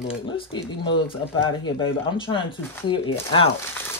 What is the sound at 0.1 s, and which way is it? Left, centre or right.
Speech, centre.